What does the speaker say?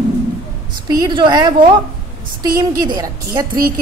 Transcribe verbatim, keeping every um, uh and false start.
Speed जो है वो स्टीम की दे रखी है थ्री।